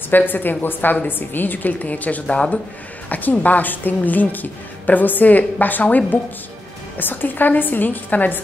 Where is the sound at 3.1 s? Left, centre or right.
Left.